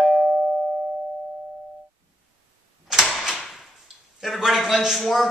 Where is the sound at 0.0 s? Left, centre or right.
Centre.